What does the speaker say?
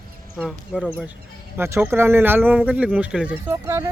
હા, બરોબર છે. આ છોકરાને હાલવામાં કેટલીક મુશ્કેલી થઈ? છોકરાને.